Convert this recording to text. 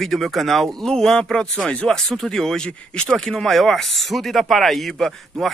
Do meu canal Luan Produções. O assunto de hoje, estou aqui no maior açude da Paraíba, no